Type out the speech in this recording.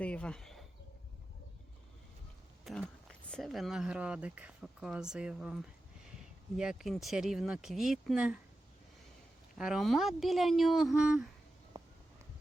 Дива. Так, це виноградик, показую вам, як він чарівно квітне. Аромат біля нього.